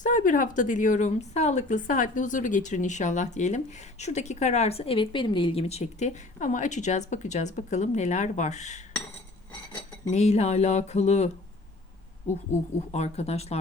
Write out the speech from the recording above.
Güzel bir hafta diliyorum. Sağlıklı, sıhhatli, huzurlu geçirin inşallah diyelim. Şuradaki kararsa evet benim de ilgimi çekti. Ama açacağız, bakacağız, bakalım neler var. Neyle alakalı? Arkadaşlar.